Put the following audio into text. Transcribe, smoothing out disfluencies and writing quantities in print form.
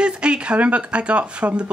This is a colouring book I got from the